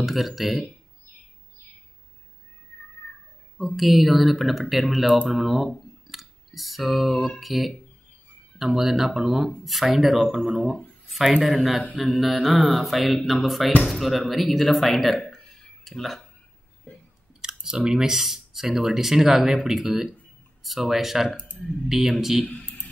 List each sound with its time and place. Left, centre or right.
0.0 s mantra: centre
3.5 s mantra: centre
5.3 s speech: centre
10.3 s mantra: centre
11.1 s speech: centre
12.1 s mantra: centre
15.2 s a sound: centre
17.4 s a sound: centre
17.8 s speech: centre
21.4 s speech: left
21.8 s speech: centre